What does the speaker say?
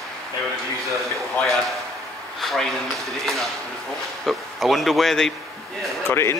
They would have used a little higher crane and lifted it in, I would have thought. But I wonder where they got it in.